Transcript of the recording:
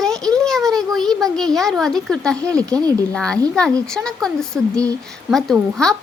ಇಲ್ಲಿಯವರೆಗೂ ಈ ಬಗ್ಗೆ ಯಾರೂ ಅಧಿಕೃತ ಹೇಳಿಕೆ ನೀಡಿಲ್ಲ. ಹೀಗಾಗಿ ಕ್ಷಣಕ್ಕೊಂದು ಸುದ್ದಿ ಮತ್ತು.